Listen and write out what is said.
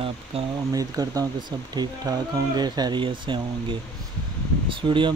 आपका। उम्मीद करता हूँ कि सब ठीक ठाक होंगे, खैरियत से होंगे। इस वीडियो।